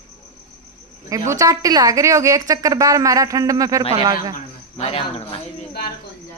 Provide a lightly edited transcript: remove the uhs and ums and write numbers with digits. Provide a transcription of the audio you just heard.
ये बुचाटी लाग रही होगी, एक चक्कर बाहर मारा ठंड में फिर कौन लागा। मारे आंगन में।